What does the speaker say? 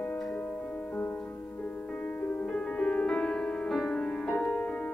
(no speech)